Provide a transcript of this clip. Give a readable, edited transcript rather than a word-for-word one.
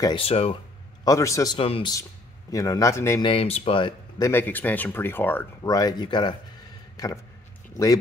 Okay, so other systems, you know, not to name names, but they make expansion pretty hard, right? You've got to kind of label